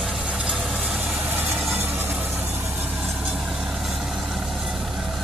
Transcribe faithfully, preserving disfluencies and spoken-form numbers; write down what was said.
(no speech)